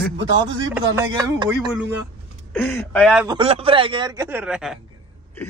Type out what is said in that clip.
बता तो सही, बताना क्या है, मैं वही बोलूंगा। अरे यार बोलना पड़ेगा यार, क्या कर रहा है?